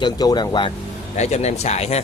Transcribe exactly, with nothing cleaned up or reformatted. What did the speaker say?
Trơn tru đàng hoàng để cho anh em xài ha.